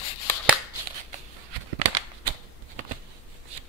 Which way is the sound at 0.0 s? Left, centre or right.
Left.